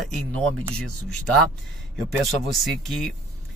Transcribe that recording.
Em nome de Jesus, tá? Eu peço a você que